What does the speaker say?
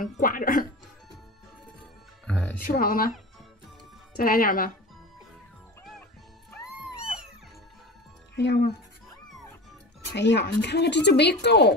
挂这儿。哎，吃饱了吗？再来点吧。还要吗？还要，你看看这就没够。